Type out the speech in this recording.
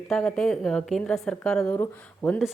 ಗೊತ್ತಾಗತ್ತೆ. ಕೇಂದ್ರ ಸರ್ಕಾರದವರು ಒಂದು.